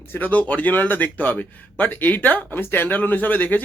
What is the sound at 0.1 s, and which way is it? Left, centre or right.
Speech, left.